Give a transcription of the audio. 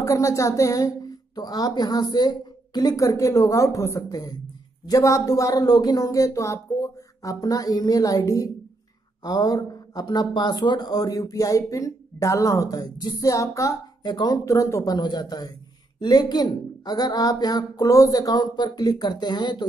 करना चाहते हैं तो आप यहाँ से क्लिक करके लॉग आउट हो सकते हैं। जब आप दोबारा लॉगिन होंगे तो आपको अपना ईमेल आईडी और अपना पासवर्ड और यूपीआई पिन डालना होता है, जिससे आपका अकाउंट तुरंत ओपन हो जाता है। लेकिन अगर आप यहाँ क्लोज अकाउंट पर क्लिक करते हैं तो